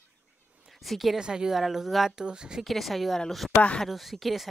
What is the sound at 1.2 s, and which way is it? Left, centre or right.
Speech, centre.